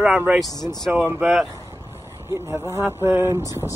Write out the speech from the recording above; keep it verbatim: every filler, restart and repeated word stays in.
Around races and so on, but it never happened.